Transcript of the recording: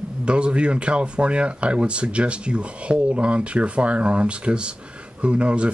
Those of you in California, I would suggest you hold on to your firearms, because who knows if